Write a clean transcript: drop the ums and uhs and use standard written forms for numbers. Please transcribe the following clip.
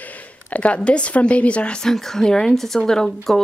I got this from Babies R Us on clearance. It's a little gold